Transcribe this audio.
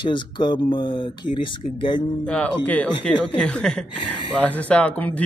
Chose comme qui risque gagne. Ah, ok. Waaw, c'est ça, comme.